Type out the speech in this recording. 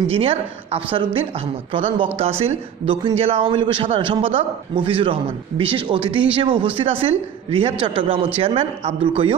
Engineer Afsar Uddin Ahmad. প্রধান বক্তা আছিল দক্ষিণ জেলা আওয়ামী লীগের সাধারণ সম্পাদক মফিজুর রহমান। বিশেষ অতিথি হিসেবে উপস্থিত আছিল রিহ্যাব চট্টগ্রামের চেয়ারম্যান আব্দুল কইয়ুম।